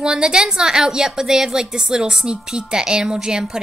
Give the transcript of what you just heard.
The den's not out yet, but they have like this little sneak peek that Animal Jam put